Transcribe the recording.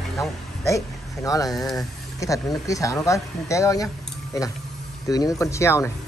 Đấy, phải nói là cái thật kỹ xảo nó có tinh tế các bác nhé. Đây này, từ những cái con treo này.